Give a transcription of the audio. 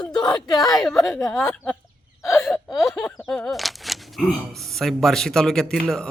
धोका आहे बघा. साहेब, बार्शी तालुक्यातील.